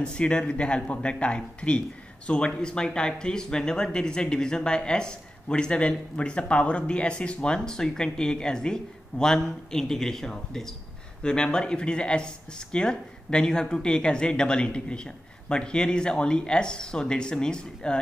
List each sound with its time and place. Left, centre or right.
0.0 s speech: left